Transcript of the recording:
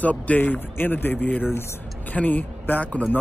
What's up, Dave and the Daviators? Kenny back with another.